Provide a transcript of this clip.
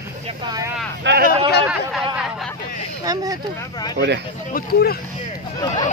Apa dia? Beku dah.